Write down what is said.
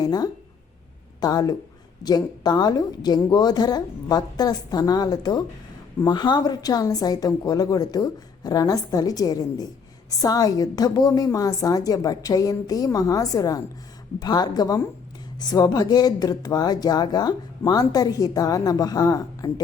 తాలు జంగోధర వక్త్ర స్థనాలతో మహావృక్షాలను సైతం కూలగొడుతూ రణస్థలి చేరింది. సా యుద్ధభూమి మా సాధ్య భక్షయంతి మహాసురాన్ భార్గవం స్వభగే ధృత్వా జాగా మాంతర్హిత నభః. అంటే.